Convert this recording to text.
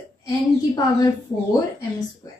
N की power 4 m square.